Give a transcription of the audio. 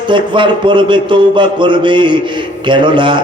ইস্তেগফার পড়বে, তওবা করবে। কেননা